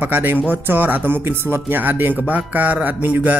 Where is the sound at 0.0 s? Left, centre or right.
Right.